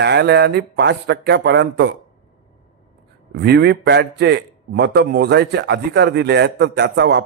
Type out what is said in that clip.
न्यायालयाने 5 टक्क्यापर्यंत VVPATचे मतं मोजायचे अधिकार दिले आहेत, तर त्याचा वापर.